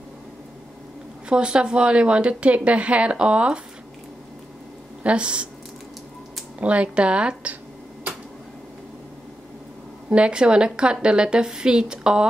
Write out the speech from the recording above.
First of all, you want to take the head off. That's like that. Next, you want to cut the little feet off.